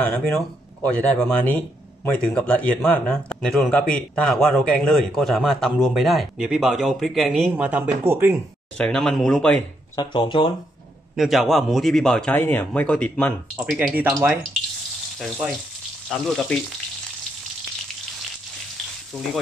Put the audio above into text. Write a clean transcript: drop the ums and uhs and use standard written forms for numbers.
นะพี่น้องก็จะได้ประมาณนี้ไม่ถึงกับละเอียดมากนะในส่วนกะปิถ้าหากว่าเราแกงเลยก็สามารถตำรวมไปได้เดี๋ยวพี่บ่าวจะเอาพริกแกงนี้มาทำเป็นคั่วกลิ้งใส่น้ำมันหมูลงไปสัก2 ช้อน เนื่องจากว่าหมูที่พี่บ่าวใช้เนี่ยไม่ค่อยติดมันเอาพริกแกงที่ตำไว้ ใส่ลงไปตามด้วยกะปิ ตรงนี้ก็